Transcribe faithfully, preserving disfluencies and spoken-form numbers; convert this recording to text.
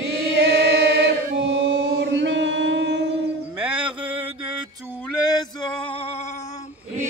Priez pour nous. Mère de tous les hommes.